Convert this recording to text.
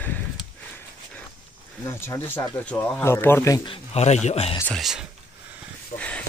ल, पर्प्याङ हराइयो। ए, सरी।